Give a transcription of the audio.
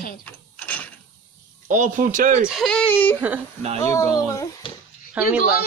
Oh, pull two. Two. Nah, you're gone. How many left?